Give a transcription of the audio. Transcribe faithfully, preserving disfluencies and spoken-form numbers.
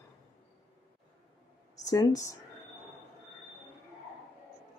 Since.